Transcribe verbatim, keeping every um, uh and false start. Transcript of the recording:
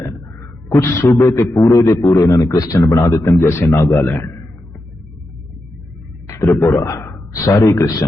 کجھ صوبے تے پورے دے پورے ایہناں نے کرسچن بنا دتے نیں، جیسے ناگالینڈ، تری پورہ، سارے کرسچن۔